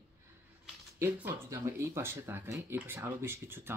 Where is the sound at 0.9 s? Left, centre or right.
Right.